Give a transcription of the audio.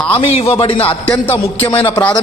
హామీ ఇవ్వబడిన అత్యంత ముఖ్యమైన ప్రాథమిక.